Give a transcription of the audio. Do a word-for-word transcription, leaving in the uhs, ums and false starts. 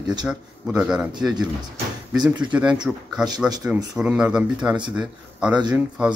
Geçer. Bu da garantiye girmez. Bizim Türkiye'de en çok karşılaştığımız sorunlardan bir tanesi de aracın fazla